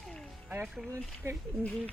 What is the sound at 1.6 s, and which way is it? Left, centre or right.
Speech, left.